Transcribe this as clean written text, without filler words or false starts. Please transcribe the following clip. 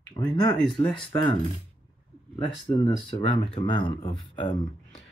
I mean, that is less than the ceramic amount of